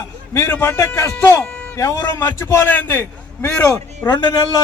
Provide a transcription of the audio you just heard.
మీరు పడ్డ కష్టం ఎవరు మర్చిపోలేంది. మీరు 2 నెలలు.